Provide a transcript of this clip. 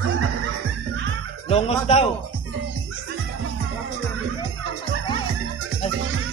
Longos daw.